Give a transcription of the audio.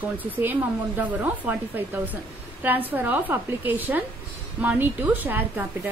Accounts same amount தான் வரும், 45,000. Transfer of application money to share capital.